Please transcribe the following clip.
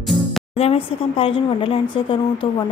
अगर मैं इसका कंपैरिजन वंडरलैंड से करूँ तो।